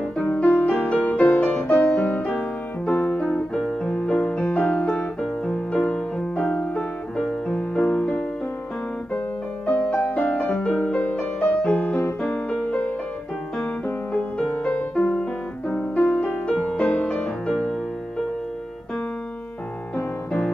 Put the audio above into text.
(no speech)